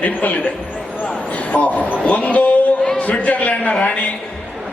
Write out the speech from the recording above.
ಡಿಂಪಲ್ ಇದೆ. ಒಂದು ಸ್ವಿಟ್ಜರ್ಲ್ಯಾಂಡ್ ನ ರಾಣಿ.